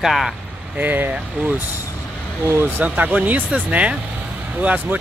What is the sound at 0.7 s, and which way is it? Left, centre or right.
Speech, right.